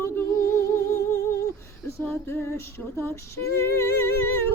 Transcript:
За те, що так щиро.